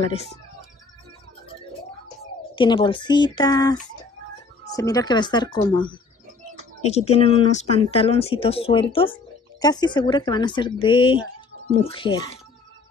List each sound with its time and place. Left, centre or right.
0.0 s speech: left
2.5 s speech: centre